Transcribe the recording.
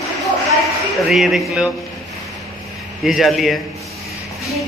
और ये देख लो, ये जाली है।